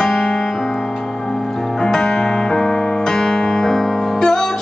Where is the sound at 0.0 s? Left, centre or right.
Centre.